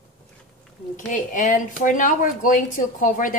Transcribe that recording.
Okay, and for now we're going to cover